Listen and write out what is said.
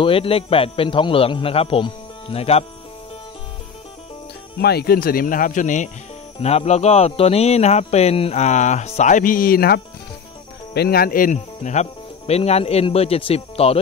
US เลข8เป็นทองเหลืองนะครับผมนะครับ ไม่ขึ้นสนิมนะครับชุดนี้ นะครับแล้วก็ตัวนี้นะครับเป็น สาย PE นะครับ เป็นงาน N นะครับเป็นงาน N เบอร์70ต่อด้วย